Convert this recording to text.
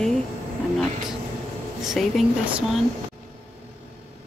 I'm not saving this one.